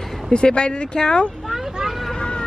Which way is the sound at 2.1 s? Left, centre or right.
Left.